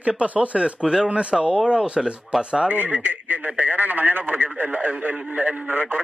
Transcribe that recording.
¿Qué pasó? ¿Se descuidaron esa hora o se les pasaron? Dice que le pegaron en la mañana porque el recorrido.